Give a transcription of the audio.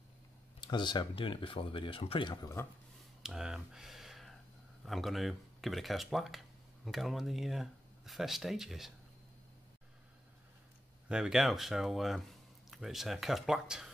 As I say, I've been doing it before the video, so I'm pretty happy with that. I'm going to give it a Chaos Black and get on with the first stages. There we go. So it's Chaos Blacked.